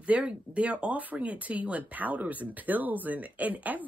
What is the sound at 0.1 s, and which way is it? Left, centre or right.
Speech, right.